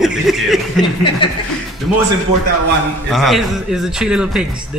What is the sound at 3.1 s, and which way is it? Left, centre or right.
A man's voice, centre.